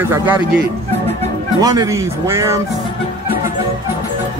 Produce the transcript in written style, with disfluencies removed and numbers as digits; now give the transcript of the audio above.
I gotta get one of these Whams.